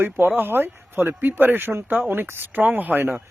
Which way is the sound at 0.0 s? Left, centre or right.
Right.